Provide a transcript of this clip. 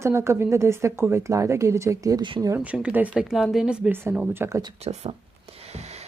Akabinde destek kuvvetler de gelecek diye düşünüyorum. Çünkü desteklendiğiniz bir sene olacak açıkçası.